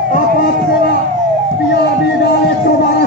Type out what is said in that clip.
आपात सेवा PRB डाल 112।